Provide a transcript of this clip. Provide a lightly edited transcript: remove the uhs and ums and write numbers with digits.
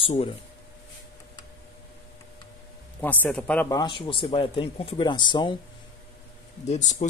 Com a seta para baixo, você vai até em configuração de dispositivo.